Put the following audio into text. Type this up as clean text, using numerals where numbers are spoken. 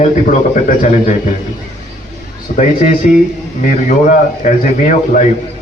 Health ఇప్పుడు ఒక పెద్ద ఛాలెంజ్ అయిపోయింది. సో దయచేసి మీరు yoga as a way of life.